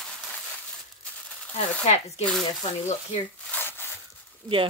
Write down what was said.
I have a cat that's giving me a funny look here. Yeah.